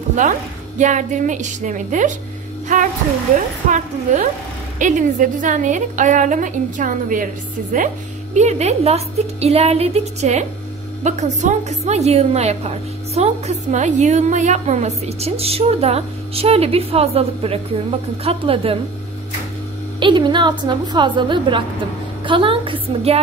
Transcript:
Yapılan gerdirme işlemidir. Her türlü farklılığı elinize düzenleyerek ayarlama imkanı verir size. Bir de lastik ilerledikçe bakın son kısma yığılma yapar. Son kısma yığılma yapmaması için şurada şöyle bir fazlalık bırakıyorum. Bakın katladım. Elimin altına bu fazlalığı bıraktım. Kalan kısmı.